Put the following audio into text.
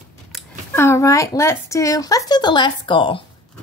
All right, let's do the last goal.